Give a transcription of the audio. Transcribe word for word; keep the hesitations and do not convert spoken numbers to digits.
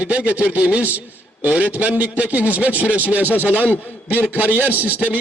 Getirdiğimiz öğretmenlikteki hizmet süresini esas alan bir kariyer sistemi.